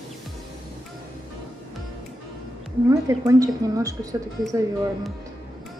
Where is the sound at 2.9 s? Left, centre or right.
Centre.